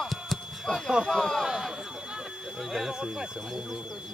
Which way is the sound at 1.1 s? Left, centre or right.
Centre.